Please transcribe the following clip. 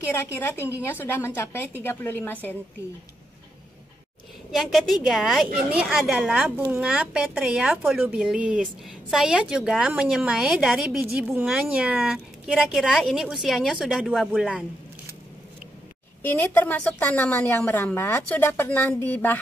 Kira-kira tingginya sudah mencapai 35 cm. Yang ketiga, ini adalah bunga Petrea volubilis. Saya juga menyemai dari biji bunganya. Kira-kira ini usianya sudah 2 bulan. Ini termasuk tanaman yang merambat, sudah pernah dibahas.